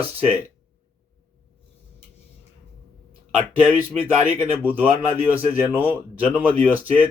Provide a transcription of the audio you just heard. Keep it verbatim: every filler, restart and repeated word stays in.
છે, અઠ્યાવીસમી તારીખ અને બુધવારના દિવસે જેનો જન્મદિવસ છે.